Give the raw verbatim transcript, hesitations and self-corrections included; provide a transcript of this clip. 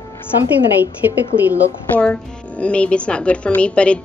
Something that I typically look for, maybe it's not good for me, but it